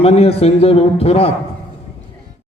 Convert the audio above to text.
सन्माननीय संजय भाऊ थोरात.